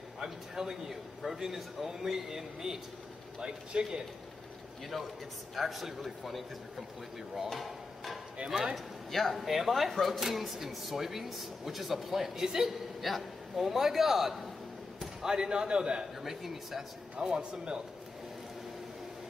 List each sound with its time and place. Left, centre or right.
0.2 s a man's voice: centre
3.3 s a man's voice: right
5.6 s a man's voice: centre
7.5 s a sound: centre
8.4 s speech: right
8.7 s speech: centre
9.5 s a man's voice: centre
9.8 s a man's voice: centre
10.2 s a man's voice: centre
12.4 s a man's voice: centre
13.0 s a man's voice: centre
15.2 s a man's voice: right
16.2 s a man's voice: centre
17.4 s a man's voice: right